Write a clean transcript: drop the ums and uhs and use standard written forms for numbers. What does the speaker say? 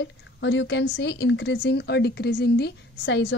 Or you can say increasing or decreasing the size.